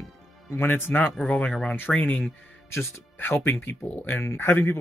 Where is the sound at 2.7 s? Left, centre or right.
Left.